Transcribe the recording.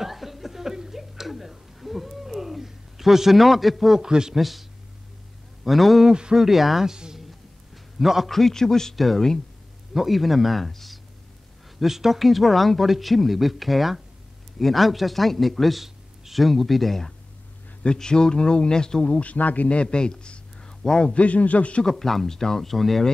'Twas the night before Christmas, when all through the house not a creature was stirring, not even a mouse. The stockings were hung by the chimney with care, in hopes that St. Nicholas soon would be there. The children were all nestled all snug in their beds, while visions of sugar plums danced on their heads.